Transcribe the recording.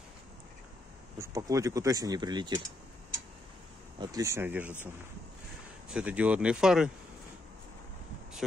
Уж по клотику точно не прилетит. Отлично держится. Светодиодные фары. Все.